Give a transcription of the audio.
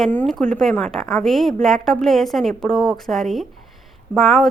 అన్నీ కుళ్ళిపోయాయన్నమాట. అవి బ్లాక్ టబ్లో వేసాను ఎప్పుడో ఒకసారి బాగా.